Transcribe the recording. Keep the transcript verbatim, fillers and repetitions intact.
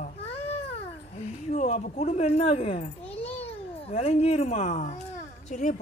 ஐயோ, அப்போ குடும்பம் என்ன ஆகும்? விளங்கிருமா? சரி.